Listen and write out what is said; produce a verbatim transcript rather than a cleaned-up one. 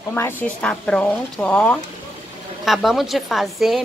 O maxixe tá pronto, ó. Acabamos de fazer.